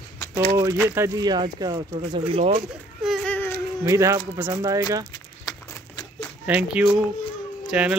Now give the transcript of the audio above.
तो ये था जी आज का छोटा सा व्लॉग, उम्मीद है आपको पसंद आएगा। Thank you. Channel.